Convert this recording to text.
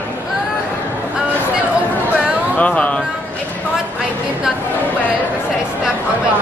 Still overwhelmed. Sobrang, I thought I did not do well kasi I stepped on my